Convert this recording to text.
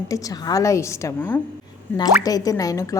అంటే చాలా ఇష్టము. నైట్ అయితే 9 o'clock.